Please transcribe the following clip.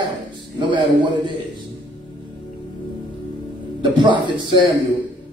No matter what it is. The prophet Samuel.